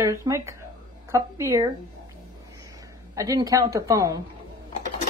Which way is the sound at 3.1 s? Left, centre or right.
Centre.